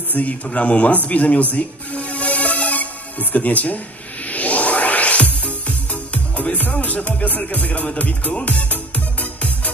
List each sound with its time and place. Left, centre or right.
0.1 s a man's voice: left
1.0 s music: left